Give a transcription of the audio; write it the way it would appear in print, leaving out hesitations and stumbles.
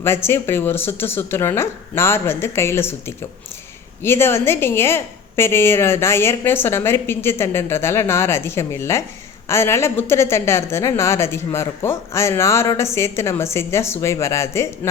வச்சு இப்படி ஒரு சுற்று சுற்றுனோன்னா நார் வந்து கையில் சுற்றிக்கும். இதை வந்து நீங்கள் பெரிய, நான் ஏற்கனவே சொன்ன மாதிரி பிஞ்சு தண்டுன்றதால நார் அதிகம் இல்லை. அதனால் முத்திரை தண்டாக இருந்ததுன்னா நார் அதிகமாக இருக்கும். அது நாரோடு சேர்த்து நம்ம செஞ்சால் சுவை வராது.